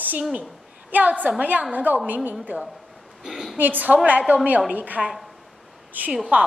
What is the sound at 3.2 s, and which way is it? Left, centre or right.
Speech, centre.